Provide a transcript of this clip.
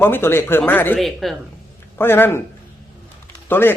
บ่มีตัวเลขเพิ่มมาดิ บ่มีตัวเลขเพิ่ม เพราะฉะนั้นตัวเลข